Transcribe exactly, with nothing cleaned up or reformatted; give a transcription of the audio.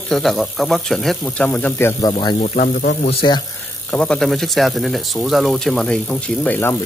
Tất cả các bác chuyển hết một trăm phần trăm tiền và bảo hành một năm cho các bác mua xe. Các bác quan tâm đến chiếc xe thì liên hệ số Zalo trên màn hình không chín bảy năm.